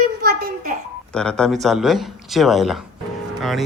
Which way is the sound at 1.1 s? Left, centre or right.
Centre.